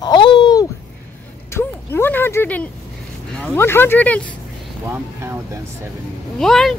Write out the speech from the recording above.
Oh, two, 100 and 100 and 1 pound and 70. 1.